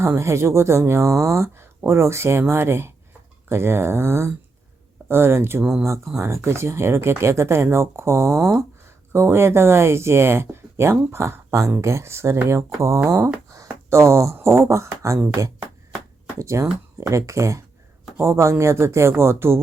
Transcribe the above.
한번 해주거든요. 우럭 3마리, 그죠? 어른 주먹만큼 하나, 그죠? 이렇게 깨끗하게 놓고, 그 위에다가 이제 양파 반 개 썰어 놓고, 또 호박 한 개, 그죠? 이렇게 호박 넣어도 되고 두부.